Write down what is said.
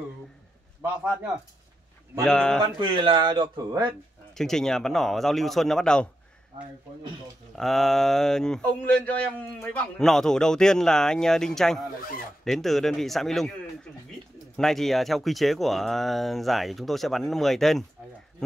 Ba phát nhá. Bây giờ bắn quỳ là được thử hết. Chương trình bắn nỏ giao lưu xuân nó bắt đầu. Ông lên cho em mấy vòng. Nỏ thủ đầu tiên là anh Đinh Tranh đến từ đơn vị xã Mỹ Lung. Nay thì theo quy chế của giải thì chúng tôi sẽ bắn 10 tên.